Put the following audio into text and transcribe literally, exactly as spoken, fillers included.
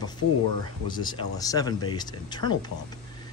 Before was this L S seven based internal pump.